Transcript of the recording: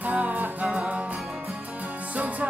Sometimes.